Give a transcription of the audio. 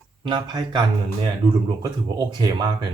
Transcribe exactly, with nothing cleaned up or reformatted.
หน้าไพ่การเงินเนี่ยดูรวมๆก็ถือว่าโอเคมากเลย